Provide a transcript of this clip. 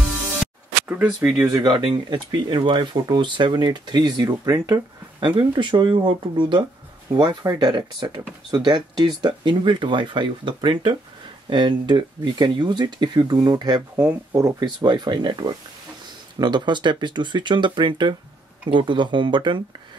Today's video is regarding HP Envy Photo 7830 printer. I'm going to show you how to do the Wi-Fi direct setup. So that is the inbuilt Wi-Fi of the printer, and we can use it if you do not have home or office Wi-Fi network. Now the first step is to switch on the printer, go to the home button.